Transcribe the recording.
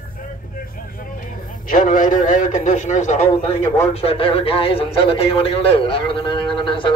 Generator, air conditioners, the whole thing, it works right there, guys, and so the thing what you do.